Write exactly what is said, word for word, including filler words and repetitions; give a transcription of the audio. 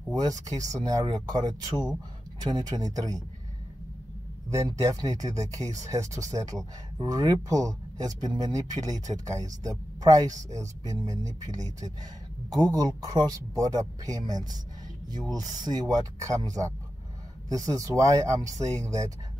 Worst case scenario, quarter two, twenty twenty-three. Then definitely the case has to settle. Ripple has been manipulated, guys. The price has been manipulated. Google cross-border payments. You will see what comes up. This is why I'm saying that.